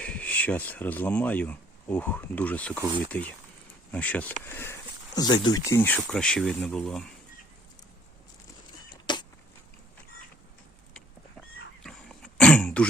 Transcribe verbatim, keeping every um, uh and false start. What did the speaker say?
Щас розламаю. Ух, дуже соковитий. Ну, щас зайду в тінь, щоб краще видно було. Дуже.